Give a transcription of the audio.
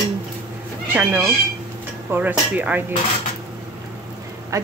Channel for recipe ideas. I